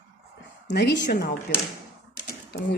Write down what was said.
Навіщо навпіл? Тому